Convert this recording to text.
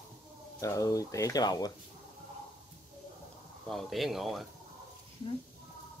Trời ơi, tỉa cái bầu à. Bầu tỉa ngộ à. Ừ.